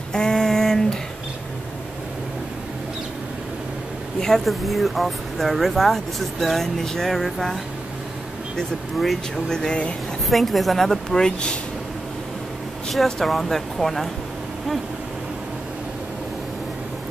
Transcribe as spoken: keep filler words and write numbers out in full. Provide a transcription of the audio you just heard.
And you have the view of the river. This is the Niger River. There's a bridge over there. I think there's another bridge just around that corner. Hmm.